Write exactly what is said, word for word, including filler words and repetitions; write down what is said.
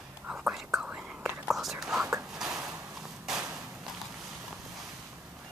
I'm going to go in and get a closer look.